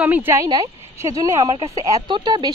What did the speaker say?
আমি যাই নাই, সেজন্য আমার কাছে এতটা বেশি।